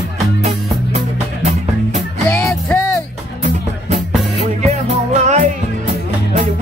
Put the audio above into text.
Yeah, T. When you get home late.